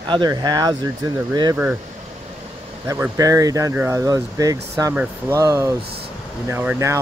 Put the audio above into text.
Other hazards in the river that were buried under those big summer flows, you know, are now